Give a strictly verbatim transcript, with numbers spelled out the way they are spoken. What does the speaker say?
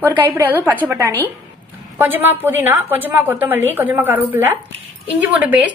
ஒரு கைப்பிடி அளவு பச்சை பட்டாணி, கொஞ்சமா புதினா, கொஞ்சமா கொத்தமல்லி, கொஞ்சமா கருவேப்பிலை, இஞ்சி பூண்டு பேஸ்ட்.